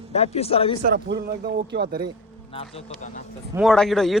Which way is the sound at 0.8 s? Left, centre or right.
Right.